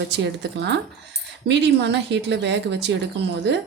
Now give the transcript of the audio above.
வச்சு எடுத்துக்கலாம். மீடியமான ஹீட்டில் வேக வச்சு எடுக்கும் போது.